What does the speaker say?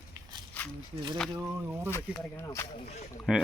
ഇവരൊരു 100 വെട്ടി പറിക്കാനാണ്.